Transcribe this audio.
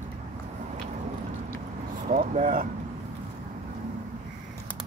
Stop there.